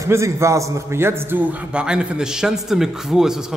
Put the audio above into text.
איך מוז ענק ווייזן, איך בין יעצט דא ביי איינע פון די שענסטע מקוואות וואס איך האב.